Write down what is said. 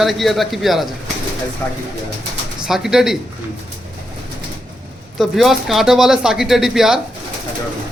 এখানে কি এটা কি পেয়ার আছে? Psaki teddy. তো ভিউয়ার্স, কাঁটে বলে Psaki teddy pair.